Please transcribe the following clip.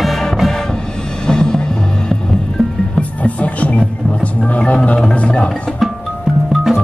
If perfection were to never know his love,